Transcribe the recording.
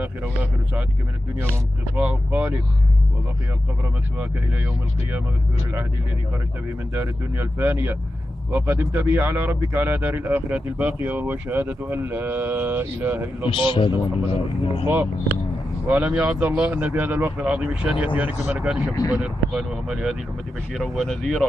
الآخرة وآخر ساعتك من الدنيا وانقطاع قالك، وبقي القبر مثواك إلى يوم القيامة. اذكر العهد الذي خرجت به من دار الدنيا الفانية وقدمت به على ربك على دار الآخرة الباقية، وهو شهادة أن لا إله إلا الله وأن محمدا رسول الله. واعلم يا عبد الله أن في هذا الوقت العظيم الشان يأتيانك ملكان شفيقان يرفقان، وهما لهذه الأمة بشيرا ونذيرا.